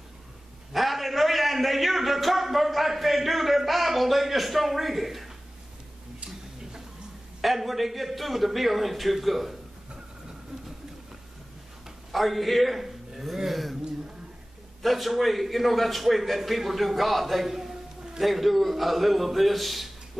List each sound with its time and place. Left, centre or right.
0.7 s a sound: centre
6.2 s tick-tock: right
7.4 s a man's voice: centre
12.1 s a man's voice: centre
14.8 s a man's voice: centre
17.5 s a sound: centre
18.2 s a man's voice: centre